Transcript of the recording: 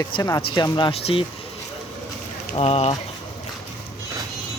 দেখছেন, আজকে আমরা আসছি।